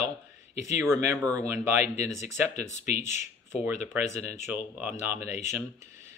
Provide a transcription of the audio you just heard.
If you remember when Biden did his acceptance speech for the presidential nomination,